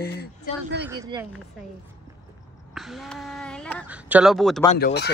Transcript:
चल, फिर गिर जाएंगे, सही। ला, ला। चलो, भूत बन जाओ।